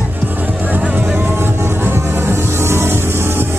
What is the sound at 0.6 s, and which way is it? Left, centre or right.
Music, right.